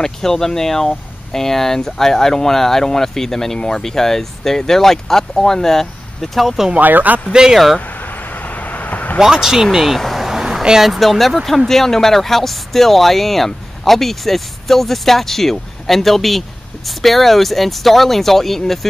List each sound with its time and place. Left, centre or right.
0.0 s speech: centre
6.8 s speech: right
7.5 s speech: centre
7.8 s vehicle: left
9.3 s speech: centre
9.9 s vehicle: centre
10.2 s vehicle: centre
10.8 s speech: centre